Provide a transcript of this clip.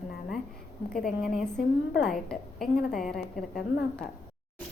നമുക്കിതെങ്ങനെ സിമ്പിളായിട്ട് എങ്ങനെ തയ്യാറാക്കിയെടുക്കാമെന്ന് നോക്കാം.